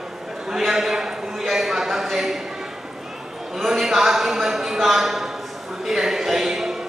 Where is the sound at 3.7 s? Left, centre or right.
Centre.